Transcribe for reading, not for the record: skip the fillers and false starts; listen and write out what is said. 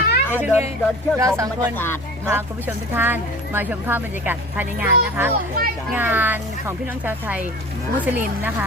ในช่วงนี้ เดินเที่ยว เราสองคน ชมบรรยากาศ พาคุณผู้ชมทุกท่านมาชมภาพบรรยากาศภายในงานนะคะ งานของพี่น้องชาวไทยมุสลิมนะคะ